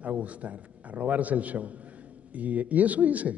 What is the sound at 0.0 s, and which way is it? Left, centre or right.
A man's voice, right.